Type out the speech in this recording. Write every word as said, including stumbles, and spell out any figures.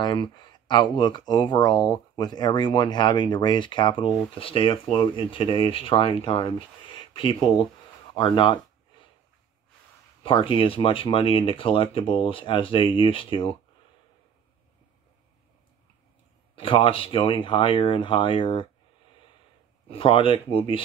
Outlook overall, with everyone having to raise capital to stay afloat in today's trying times. People are not parking as much money into collectibles as they used to. Costs going higher and higher. Product will be